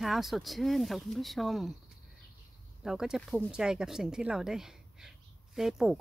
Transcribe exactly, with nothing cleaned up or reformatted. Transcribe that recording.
ช้าสดชื่นค่ะคุณผู้ชม เราก็จะภูมิใจกับสิ่งที่เราได้ ได้ปลูก